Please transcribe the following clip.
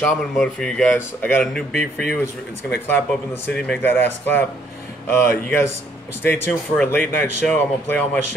Shaman mode for you guys. I got a new beat for you. It's gonna clap up in the city, make that ass clap. You guys stay tuned for a late night show. I'm gonna play all my shit.